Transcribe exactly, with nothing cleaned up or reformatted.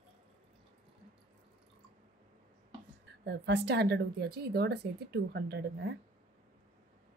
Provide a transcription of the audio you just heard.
First hundred ஊற்றியாச்சு, இதோடு சேர்த்து டூ ஹண்ட்ரடுங்க.